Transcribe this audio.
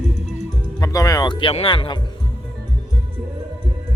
ครับต้องไม่ออกเตรียมงานครับ